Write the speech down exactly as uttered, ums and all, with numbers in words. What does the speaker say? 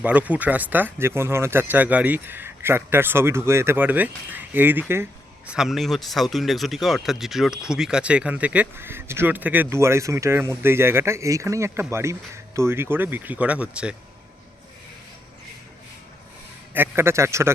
বারো ফুট রাস্তা, যে কোনো ধরনের চার চাকা গাড়ি, ট্রাক্টর সবই ঢুকে যেতে পারবে। এইদিকে সামনেই হচ্ছে সাউথ উইন্ড এক্সোটিকা, অর্থাৎ জিটি রোড খুবই কাছে এখান থেকে। জিটি রোড থেকে দু আড়াইশো মিটারের মধ্যে এই জায়গাটা। এইখানেই একটা বাড়ি তৈরি করে বিক্রি করা হচ্ছে। এক কাটা চার ছটা।